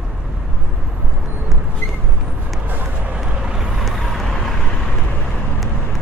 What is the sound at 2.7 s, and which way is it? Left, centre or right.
Music, right.